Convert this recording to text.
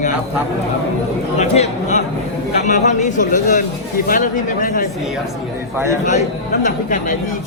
ครับครับ ประเทศอ่ะกลับมาภาคนี้สดเหลือเกินกี่ไฟต์แล้วที่ไม่แพ้ใคร สี่ครับสี่ ไฟต์ สี่ไฟต์น้ำหนักพิกัดไหนที่